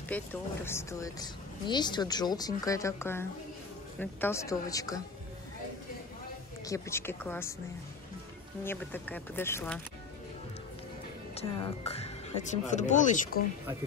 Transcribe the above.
5 долларов стоит. Есть вот желтенькая такая. Это толстовочка. Кепочки классные. Мне бы такая подошла. Так, хотим футболочку.